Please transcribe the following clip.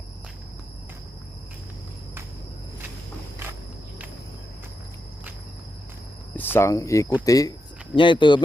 สร้างอีกกุฏิใหญ่เติบ